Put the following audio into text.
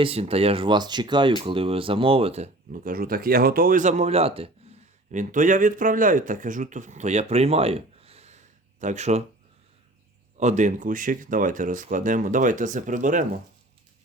Він, та я ж вас чекаю, коли ви замовите. Ну, кажу, так я готовий замовляти. Він, то я відправляю, та кажу, то я приймаю. Так що один кущик, давайте розкладемо. Давайте це приберемо.